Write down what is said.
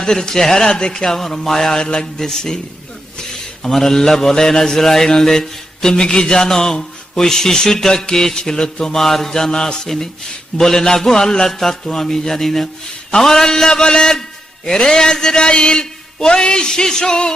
তাদের চেহারা দেখে আমার মায়া লাগতেছে। আমার আল্লাহ বলেন, আজরাইল, তুমি কি জানো ওই শিশুটা কে ছিল? তোমার জানা আসেনি? বলে, না গো আল্লাহ, তা তো আমি জানি না। আমার আল্লাহ বলেন, এরে আজরাইল, ওই শিশু।